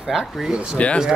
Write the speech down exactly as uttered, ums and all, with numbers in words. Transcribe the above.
Factory. So Yeah.